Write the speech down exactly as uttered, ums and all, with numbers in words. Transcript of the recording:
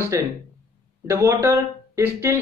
The water is still.